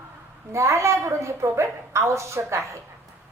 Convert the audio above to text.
न्यायालयाकडून हे प्रोबेट आवश्यक आहे.